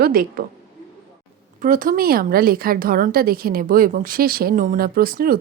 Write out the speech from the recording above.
দেখব। প্রথমেই আমরা লেখার ধরনটা দেখে নেব এবং শেষে নমুনা প্রশ্নের।